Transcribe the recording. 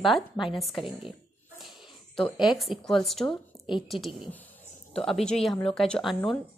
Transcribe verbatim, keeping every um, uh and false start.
बाद माइनस करेंगे तो x equals to eighty degree. तो अभी जो ये हम लोग का जो अननोन।